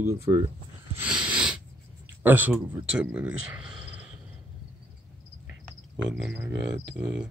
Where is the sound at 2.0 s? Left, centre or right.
Centre.